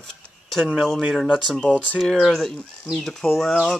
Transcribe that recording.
10 millimeter nuts and bolts here that you need to pull out.